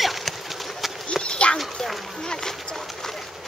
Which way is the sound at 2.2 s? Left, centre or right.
Centre.